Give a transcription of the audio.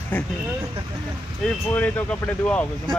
ये पूरे तो कपड़े दुआ होगे।